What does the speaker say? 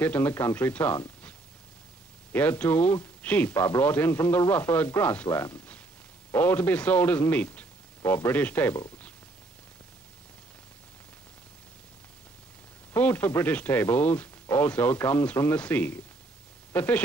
In the country towns. Here too, sheep are brought in from the rougher grasslands, all to be sold as meat for British tables. Food for British tables also comes from the sea. The fish.